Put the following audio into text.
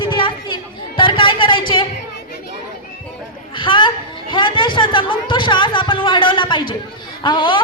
स्थिती असली तर काय करायचे? ह्या देशाचा मुक्त श्वास आपण वाढवला पाहिजे. अहो.